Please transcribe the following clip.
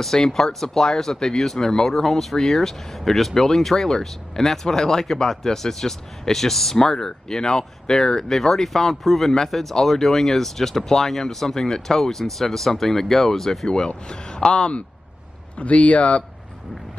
Same part suppliers that they've used in their motorhomes for years. They're just building trailers. And that's what I like about this. It's just smarter, you know? They've already found proven methods. All they're doing is just applying them to something that tows instead of something that goes, if you will. The